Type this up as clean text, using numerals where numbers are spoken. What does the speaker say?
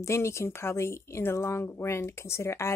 Then you can probably, in the long run, consider